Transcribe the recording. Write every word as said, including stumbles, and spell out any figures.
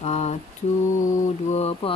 Uh, two, dua apa?